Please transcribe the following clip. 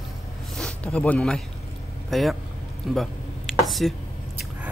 Ta khe bo nung nai. Pai ye. Ba. Si.